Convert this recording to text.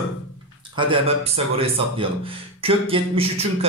Hadi hemen Pisagor'u hesaplayalım. Kök 73'ün